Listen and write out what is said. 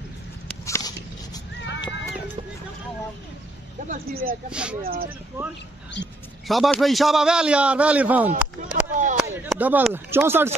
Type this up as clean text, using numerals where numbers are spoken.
शाबाश भाई, शाबाश, वेल यार, वेल इरफान। डबल 64।